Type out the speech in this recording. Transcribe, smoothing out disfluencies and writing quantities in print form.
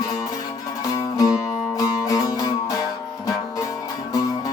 (no speech)